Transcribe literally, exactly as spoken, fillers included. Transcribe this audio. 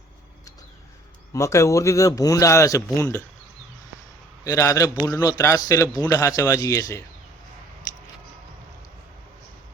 મકાઈ ઓરતી તો ભૂંડ આવે છે, ભૂંડ. એ રાત્રે ભૂંડનો ત્રાસ છે એટલે ભૂંડ હાચવવા જઈએ છે.